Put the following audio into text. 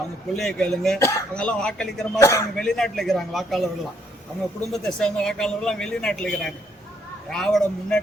அவங்க பிள்ளைய கேளுங்க. அவங்கெல்லாம் வாக்களிக்கிற மாதிரி அவங்க வெளிநாட்டில் இருக்கிறாங்க. வாக்காளர்கள்லாம் அவங்க குடும்பத்தை சேர்ந்த வாக்காளர்கள்லாம் வெளிநாட்டில் இருக்கிறாங்க. திராவிட முன்னேற்ற.